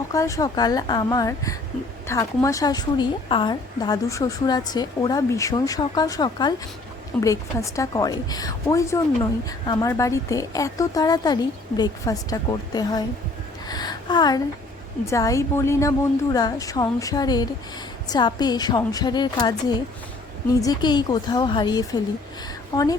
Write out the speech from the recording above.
সকাল সকাল আমার ঠাকুমা শাশুড়ি আর দাদু শ্বশুর আছে, ওরা ভীষণ সকাল সকাল ব্রেকফাস্টটা করে, ওই জন্যই আমার বাড়িতে এত তাড়াতাড়ি ব্রেকফাস্টটা করতে হয়। আর যাই বলি না বন্ধুরা, সংসারের চাপে সংসারের কাজে নিজেকেই কোথাও হারিয়ে ফেলি। অনেক।